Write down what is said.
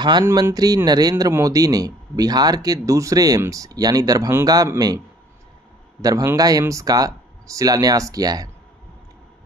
प्रधानमंत्री नरेंद्र मोदी ने बिहार के दूसरे एम्स यानी दरभंगा में दरभंगा एम्स का शिलान्यास किया है।